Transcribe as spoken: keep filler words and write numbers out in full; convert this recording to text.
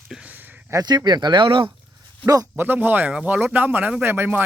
อาชีพอย่างกันแล้วเนาะ ดูบ่ต้องพออย่างอะพอรถดำมานะตั้งแต่ใหม่ๆ